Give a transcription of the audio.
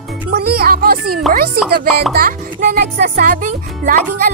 Muli ako si Mercy Gaventa na nagsasabing laging